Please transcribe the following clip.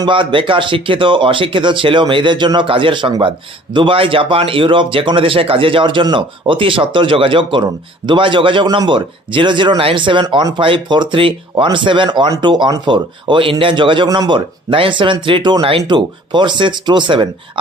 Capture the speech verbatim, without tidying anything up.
সংবাদ বেকার শিক্ষিত অশিক্ষিত ছেলে ও মেয়েদের জন্য কাজের সংবাদ। দুবাই, জাপান, ইউরোপ যে কোনো দেশে কাজে যাওয়ার জন্য অতি সত্বর যোগাযোগ করুন। দুবাই যোগাযোগ নম্বর zero zero nine seven one five four three one seven one two one four ও ইন্ডিয়ান যোগাযোগ নম্বর nine seven three two nine two four six two seven.